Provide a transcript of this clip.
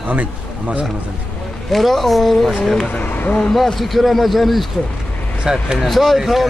Amin. O masik Ramazanisko. O masik Ramazanisko. Sa i phralja. Sa i phralja.